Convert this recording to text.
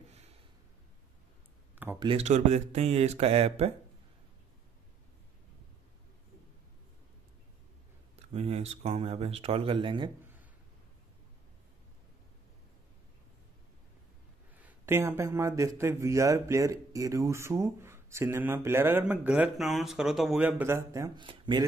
और play store पे देखते हैं, ये इसका ऐप है, तो इसको हम यहाँ पे इंस्टॉल कर लेंगे। तो यहाँ पे हमारा देखते हैं VR player इरुसु cinema player. अगर मैं गलत प्रोनाउंस करूँ तो वो भी आप बता सकते हैं। मेरे।